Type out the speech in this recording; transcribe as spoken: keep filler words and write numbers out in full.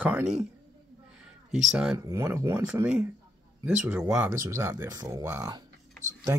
Carney. He signed one of one for me. This was a while. This was out there for a while. So thank